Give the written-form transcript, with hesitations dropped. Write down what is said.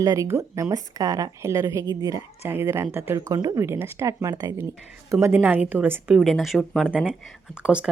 ಎಲ್ಲರಿಗೂ ನಮಸ್ಕಾರ. ಎಲ್ಲರೂ ಹೇಗಿದ್ದೀರಾ? ಚೆನ್ನಾಗಿದ್ದೀರಾ ಅಂತ ತಿಳ್ಕೊಂಡು ವಿಡಿಯೋನ ಸ್ಟಾರ್ಟ್ ಮಾಡ್ತಾ ಇದ್ದೀನಿ. ತುಂಬ ದಿನ ಆಗಿತ್ತು ರೆಸಿಪಿ ವಿಡಿಯೋನ ಶೂಟ್ ಮಾಡ್ದೇನೆ, ಅದಕ್ಕೋಸ್ಕರ.